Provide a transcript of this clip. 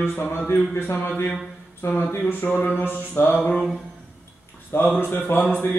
Σταματίου και Σταματίου, Σταματίου Σόλωνος, Σταύρου, Σταύρου Στεφάνου.